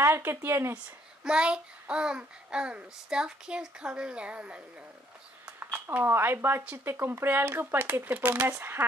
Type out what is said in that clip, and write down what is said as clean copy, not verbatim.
¿Qué tienes? My stuff keeps coming out of my nose. Oh, I bought you, te compré algo para que te pongas.